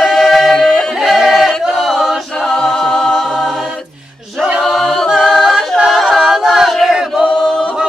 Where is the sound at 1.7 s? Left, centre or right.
Centre.